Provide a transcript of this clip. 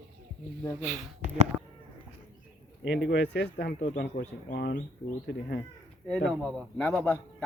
এখান থেকে হয়েছে, তখন তো তখন করছি 1 2 3। হ্যাঁ। এই নাও বাবা। না বাবা।